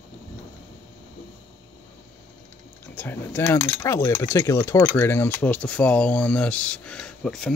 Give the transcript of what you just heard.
Tighten it down. There's probably a particular torque rating I'm supposed to follow on this, but for